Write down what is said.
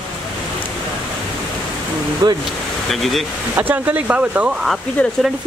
Good. Thank you ji. अच्छा uncle, एक बात बताओ, आपकी जो रेस्टोरेंट।